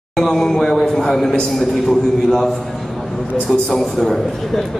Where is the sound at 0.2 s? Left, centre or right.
Centre.